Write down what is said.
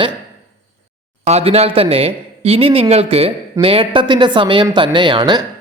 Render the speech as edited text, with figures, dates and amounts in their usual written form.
അതിനാൽ തന്നെ ഇനി നിങ്ങൾക്ക് നേട്ടത്തിന്റെ സമയം തന്നെയാണ്.